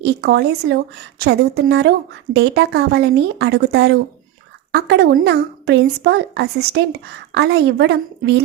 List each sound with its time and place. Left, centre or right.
0.0 s a woman's voice: right